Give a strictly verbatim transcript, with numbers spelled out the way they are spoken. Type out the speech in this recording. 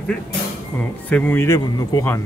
で、このセブンイレブンのご飯。